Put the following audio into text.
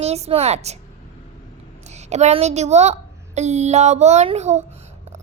ইলিশ মাছ। এবার আমি দিব লবণ।